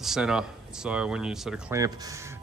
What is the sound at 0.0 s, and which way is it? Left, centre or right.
Speech, centre.